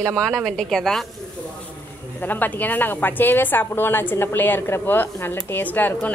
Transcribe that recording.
நீளமான வெண்டைக்காய் தான். இதெல்லாம் பார்த்தீங்கன்னா நாங்கள் பச்சையவே சாப்பிடுவோம். நான் சின்ன பிள்ளையா இருக்கிறப்போ நல்ல டேஸ்ட்டாக இருக்கும்.